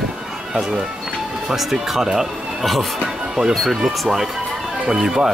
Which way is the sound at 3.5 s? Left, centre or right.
Centre.